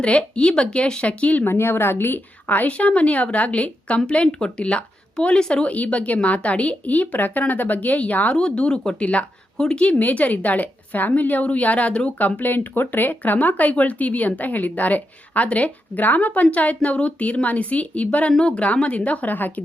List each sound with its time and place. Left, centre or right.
0.0 s a woman's voice: left
1.5 s a woman's voice: left; by 5.6 s centre
5.6 s speech: left
8.4 s a woman's voice: centre
10.0 s speech: left
12.4 s a woman's voice: left